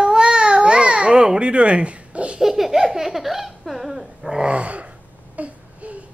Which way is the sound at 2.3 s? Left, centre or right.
Centre.